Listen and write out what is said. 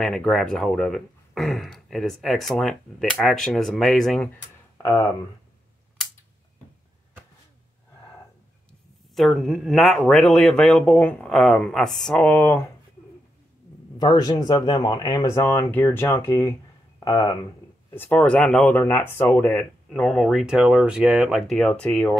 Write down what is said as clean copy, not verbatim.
Man, it grabs a hold of it. It is excellent. The action is amazing. They're not readily available. I saw versions of them on Amazon, GearJunkie. As far as I know, they're not sold at normal retailers yet, like DLT